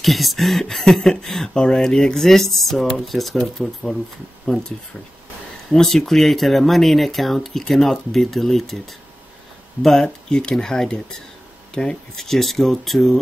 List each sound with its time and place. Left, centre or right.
0.0 s speech: centre
4.5 s speech: centre
5.7 s speech: centre
9.8 s speech: centre